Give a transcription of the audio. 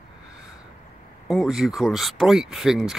What would you call them? Sprite things.